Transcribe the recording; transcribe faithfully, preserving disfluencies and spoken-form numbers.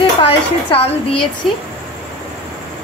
পায়েসে চাল দিয়েছি।